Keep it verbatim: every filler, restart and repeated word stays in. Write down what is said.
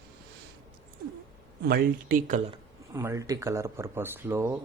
Multi colour multi colour పర్పస్లో.